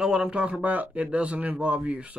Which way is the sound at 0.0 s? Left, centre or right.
Centre.